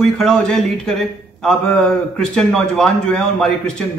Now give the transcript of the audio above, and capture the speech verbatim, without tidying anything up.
कोई खड़ा हो जाए, लीड करे। आप क्रिश्चियन नौजवान जो हैं और हमारी क्रिश्चियन।